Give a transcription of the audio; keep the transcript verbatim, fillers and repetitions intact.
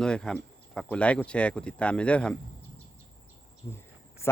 ด้วยครับ ฝากกดไลค์กดแชร์กดติดตามไปด้วยครับ